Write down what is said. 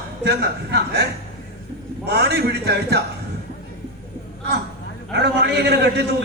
ചെന്ന് മണി പിടിച്ചഴിച്ച. അവിടെ മണി ഇങ്ങനെ കെട്ടി.